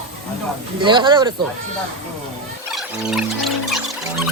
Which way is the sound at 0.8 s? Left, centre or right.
Centre.